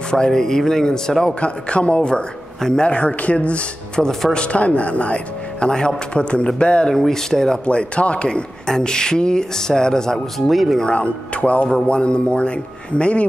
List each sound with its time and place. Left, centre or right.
0.1 s speech: centre
1.4 s speech: left
4.0 s speech: centre
4.3 s speech: left
4.6 s speech: left
5.7 s speech: centre
7.1 s speech: centre
7.6 s speech: left
8.6 s speech: centre
10.1 s speech: centre
10.9 s speech: left